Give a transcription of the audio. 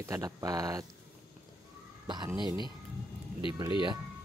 Kita dapat bahannya ini dibeli ya.